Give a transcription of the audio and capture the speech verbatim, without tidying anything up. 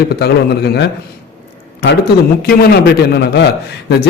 இப்போ தகவல் வந்திருக்குங்க. அடுத்தது முக்கியமான அப்டேட் என்னன்னாக்கா, இந்த.